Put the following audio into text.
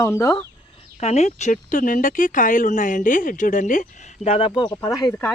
ఉందో, కానీ చెట్టు నిండకి కాయలు ఉన్నాయండి. చూడండి, దాదాపుగా ఒక 15 కాయలు.